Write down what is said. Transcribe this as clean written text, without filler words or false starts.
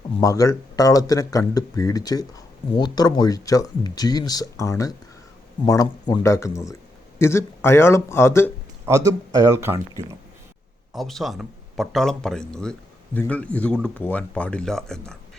മകൾ പട്ടാളത്തിനെ കണ്ട് പേടിച്ച് മൂത്രമൊഴിച്ച ജീൻസ് ആണ് മണം ഉണ്ടാക്കുന്നത്. ഇത് അയാളും അതും അയാൾ കാണിക്കുന്നു. അവസാനം പട്ടാളം പറയുന്നത് നിങ്ങൾ ഇതുകൊണ്ട് പോകാൻ പാടില്ല എന്നാണ്.